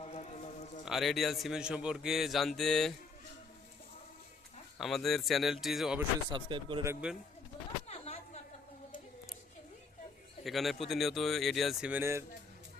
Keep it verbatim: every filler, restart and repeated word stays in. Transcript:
আর ADL cement সম্পর্কে জানতে আমাদের চ্যানেলটি অবশ্যই সাবস্ক্রাইব করে রাখবেন। এখানে প্রতিনিয়ত এডিএল সিমেন্টের।